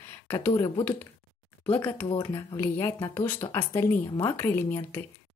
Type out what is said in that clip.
которые будут благотворно влиять на то, что остальные макроэлементы